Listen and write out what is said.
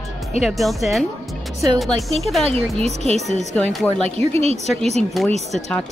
You know, built in. So like think about your use cases going forward. Like you're going to start using voice to talk